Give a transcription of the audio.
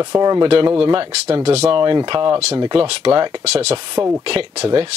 Forum, we're doing all the Maxton design parts in the gloss black, so it's a full kit to this.